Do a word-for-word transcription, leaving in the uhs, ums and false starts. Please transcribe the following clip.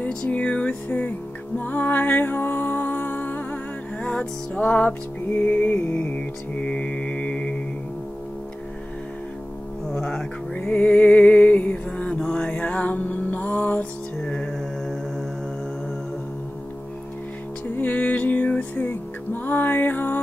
Did you think my heart had stopped beating? Black Raven, I am not dead. Did you think my heart